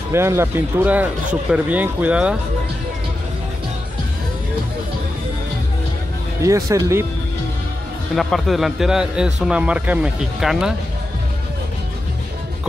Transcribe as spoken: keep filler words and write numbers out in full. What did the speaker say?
Vean la pintura súper bien cuidada. Y ese Leap en la parte delantera es una marca mexicana.